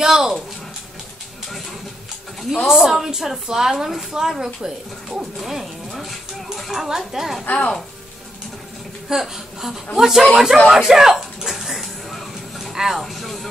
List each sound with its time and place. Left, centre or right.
0.0 s speech: centre
2.5 s a woman's voice: centre
7.4 s speech: left
9.1 s a woman's voice: centre
10.7 s a sound: centre
12.7 s speech: centre